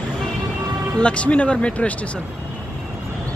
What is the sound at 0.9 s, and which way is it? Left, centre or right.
Speech, centre.